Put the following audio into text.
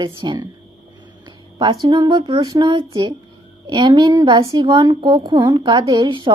করেছেন। 5 নম্বর প্রশ্ন হচ্ছে, ইয়েমেনবাসীগণ কখন কাদের